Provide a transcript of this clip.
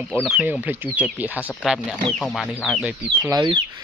បងប្អូនអ្នកគ្នាកុំភ្លេចជួយចុចពាក្យថា Subscribe ម្នាក់មួយផងបាទនេះឡើងដីពីផ្លូវ។